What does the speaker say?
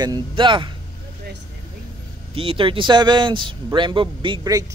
Ganda. TE37s, Brembo Big Brake.